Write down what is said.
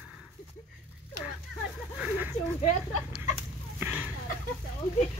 YouTuber.